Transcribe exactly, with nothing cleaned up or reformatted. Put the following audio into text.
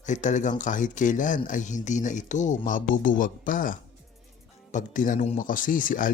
Ay talagang kahit kailan ay hindi na ito mabubuwag pa. Pag tinanong mo kasi si